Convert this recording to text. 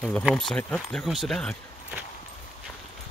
Of the home site. Oh, there goes the dog.